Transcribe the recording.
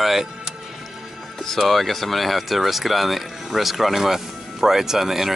Alright, so I guess I'm gonna have to risk it on the risk running with brights on the inner.